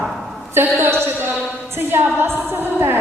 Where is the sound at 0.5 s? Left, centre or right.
Right.